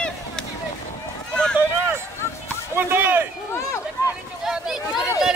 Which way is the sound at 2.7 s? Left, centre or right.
Right.